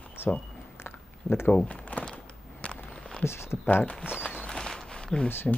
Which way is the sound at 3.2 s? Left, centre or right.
Left.